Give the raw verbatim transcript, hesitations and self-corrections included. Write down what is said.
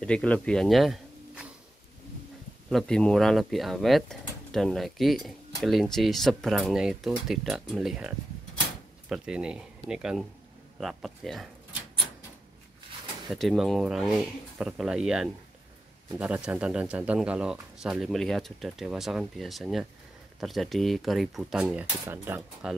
Jadi kelebihannya lebih murah, lebih awet, dan lagi kelinci seberangnya itu tidak melihat. Seperti ini. Ini kan rapat ya. Jadi mengurangi perkelahian antara jantan dan jantan. Kalau saling melihat sudah dewasa kan biasanya terjadi keributan ya di kandang. Kalau